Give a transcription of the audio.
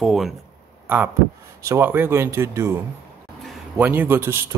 Phone app. So what we're going to do, when you go to